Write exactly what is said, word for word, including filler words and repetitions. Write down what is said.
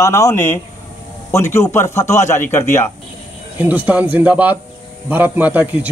मौलानाओं ने उनके ऊपर फतवा जारी कर दिया। हिंदुस्तान जिंदाबाद, भारत माता की जय।